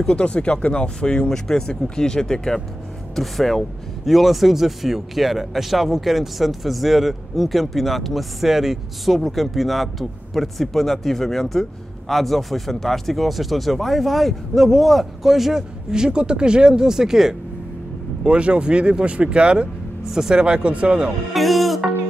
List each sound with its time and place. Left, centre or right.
0.0 s speech: left; by 17.4 s centre
18.2 s speech: right
20.1 s speech: centre
21.3 s music: centre